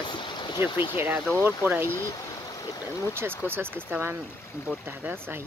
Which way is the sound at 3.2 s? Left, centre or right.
Right.